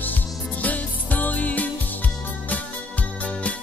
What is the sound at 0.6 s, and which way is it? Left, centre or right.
Music, left.